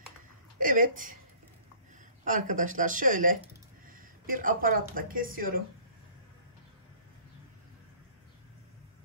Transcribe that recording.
Evet arkadaşlar, şöyle bir aparatla kesiyorum.